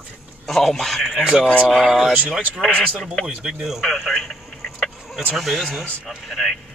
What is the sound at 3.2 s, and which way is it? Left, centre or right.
Speech, centre.